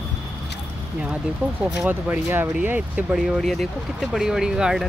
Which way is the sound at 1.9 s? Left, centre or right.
Right.